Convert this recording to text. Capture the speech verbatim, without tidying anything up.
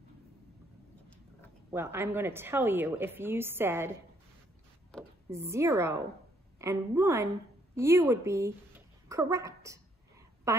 Well, I'm gonna tell you, if you said zero and one, you would be correct.